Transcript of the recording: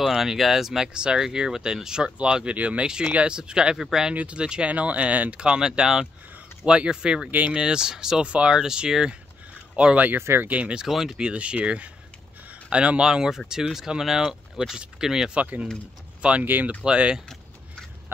Going on, you guys? Mechasar here with a short vlog video. Make sure you guys subscribe if you're brand new to the channel and comment down what your favorite game is so far this year, or what your favorite game is going to be this year. I know Modern Warfare 2 is coming out, which is going to be a fucking fun game to play.